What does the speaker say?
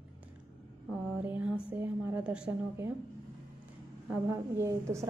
और यहाँ से हमारा दर्शन हो गया। अब हम ये दूसरा।